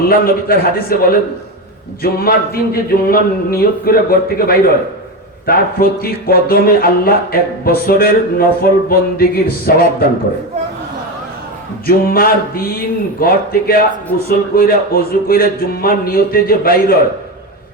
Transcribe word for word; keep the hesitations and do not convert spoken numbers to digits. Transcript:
আল্লাহ নবী তার হাদিসে বলেন, জুম্মার দিন যে জুম্মার নিয়ত করে ঘর থেকে বাইর হয়, তার প্রতি কদমে আল্লাহ এক বছরের নফল বন্দিগির সওয়াব দান করে। জুম্মার দিন ঘর থেকে গোসল কইরা, অজু কইরা জুম্মার নিয়তে যে বাইর হয়।